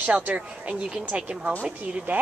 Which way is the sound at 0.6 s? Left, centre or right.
Right.